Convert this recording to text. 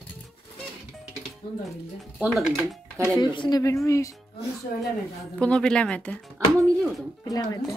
Onu da bildi. Onu da bildim. Kalem dedim. Hepsini bilmiş. Onu söylemedi adını. Bunu bilemedi. Ama biliyordum. Bilemedi.